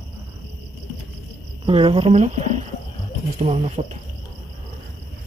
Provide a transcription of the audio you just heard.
A ver, agárramelo. Vamos a tomar una foto.